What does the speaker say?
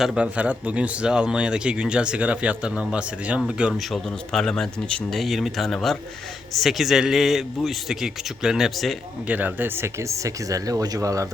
Ben Ferhat. Bugün size Almanya'daki güncel sigara fiyatlarından bahsedeceğim. Bu görmüş olduğunuz parlamentin içinde 20 tane var. 8.50 bu üstteki küçüklerin hepsi genelde 8, 8.50 o civarlarda.